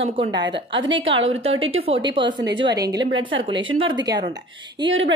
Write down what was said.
നമുക്കുണ്ടായത്, അതിനേക്കാൾ ഒരു 30 to 40% വരെയെങ്കിലും blood circulation വർദ്ധിക്കാറുണ്ട്. ഈ ഒരു